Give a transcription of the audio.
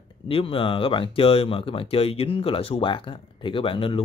Nếu mà các bạn chơi mà các bạn chơi dính cái loại xu bạc á, thì các bạn nên lưu.